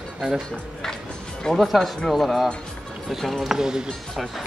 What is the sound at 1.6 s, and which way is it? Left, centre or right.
Speech, centre.